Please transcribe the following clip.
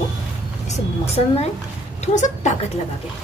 इसे मसलना है थोड़ा सा ताकत लगा के।